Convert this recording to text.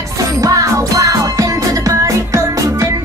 Wow, wow, into the party, call me.